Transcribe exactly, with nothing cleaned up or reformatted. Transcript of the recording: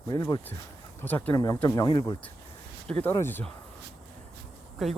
뭐 일 볼트, 더 작게는 영 점 영일 볼트 이렇게 떨어지죠. 그러니까.